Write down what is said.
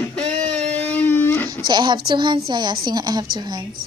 Say, I have two hands, Yaya. Sing, I have two hands.